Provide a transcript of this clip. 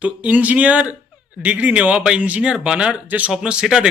তো engineer degree নেওয়া বা ইঞ্জিনিয়ার বানার যে স্বপ্ন সেটা।